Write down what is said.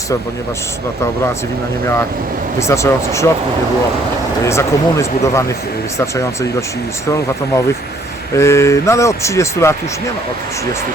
Ponieważ no, ta obrona cywilna nie miała wystarczających środków, nie było za komuny zbudowanych wystarczającej ilości schronów atomowych. No ale od 30 lat już nie ma, od 30.